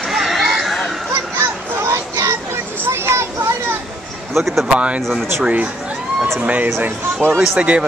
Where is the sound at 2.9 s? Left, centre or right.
Right.